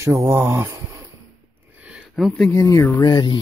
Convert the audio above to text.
Show off. I don't think any are ready.